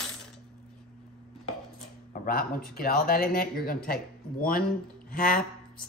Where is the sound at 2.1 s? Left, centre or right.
Left.